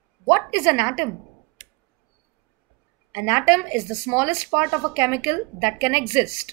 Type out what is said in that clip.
What is an atom? An atom is the smallest part of a chemical that can exist.